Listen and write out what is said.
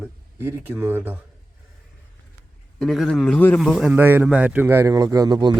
ഇരിക്കുന്നത് കേട്ടോ. ഇനിയൊക്കെ നിങ്ങൾ വരുമ്പോൾ എന്തായാലും മാറ്റും കാര്യങ്ങളൊക്കെ ഒന്ന് പൊന്തി.